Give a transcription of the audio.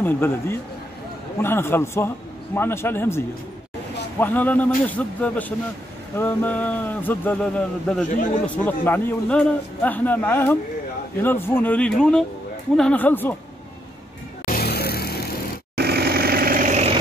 البلدية ونحن نخلصوها وما عندناش عليها مزية، واحنا رانا ماناش ضد باش ما ضد البلدية ولا السلطات المعنية ولا لا، إحنا معاهم ينظفونا ويريقلونا ونحن نخلصوها.